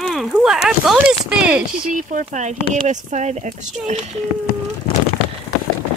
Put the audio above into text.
Who are our bonus fish? 1, 2, 3, 4, 5. He gave us 5 extra. Thank you.